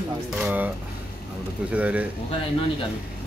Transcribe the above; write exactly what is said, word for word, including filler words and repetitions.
अब हाम्रो तुलसी दाइले। ननिकाल्नु।